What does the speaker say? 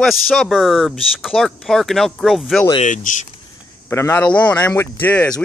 West suburbs, Clark Park and Elk Grove Village. But I'm not alone. I'm with Diz.